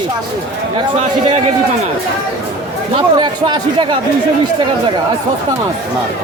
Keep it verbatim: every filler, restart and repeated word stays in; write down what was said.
একশো আশি টাকা কেজি পাঙাশ, মাত্র একশো আশি টাকা, দুইশো বিশ টাকার জায়গা। আর সস্তা মাছ।